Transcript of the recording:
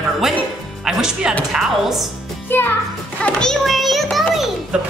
Wait, I wish we had towels. Yeah. Puppy, where are you going? The